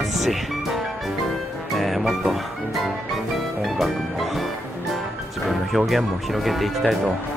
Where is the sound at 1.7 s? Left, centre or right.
Centre.